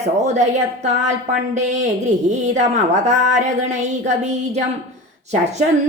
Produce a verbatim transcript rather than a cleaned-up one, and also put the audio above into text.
സോദയത്താൽ പണ്ടേ ഗൃഹീതമവതാരഗണൈകബീജം. ശശ്വ.